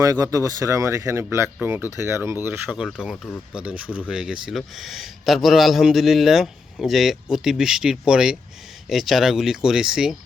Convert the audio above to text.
গত বছর আমার এখানে ব্ল্যাক টমেটো থেকে আরম্ভ করে সকল টমেটোর উৎপাদন শুরু হয়ে গেছিল। তারপরে আলহামদুলিল্লাহ যে অতিবৃষ্টির পরে এই চারাগুলি করেছি।